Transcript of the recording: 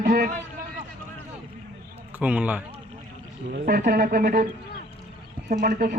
কমলা। পরিচালনা কমিটির সম্মানিত।